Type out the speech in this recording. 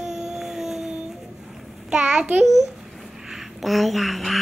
Daddy.